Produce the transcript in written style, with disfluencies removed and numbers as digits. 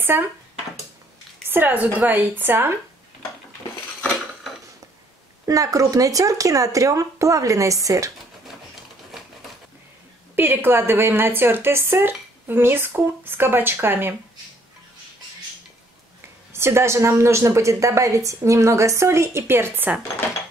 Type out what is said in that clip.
Сразу 2 яйца. На крупной терке натрем плавленый сыр. Перекладываем натертый сыр в миску с кабачками. Сюда же нам нужно будет добавить немного соли и перца.